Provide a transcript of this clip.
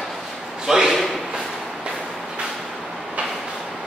所以。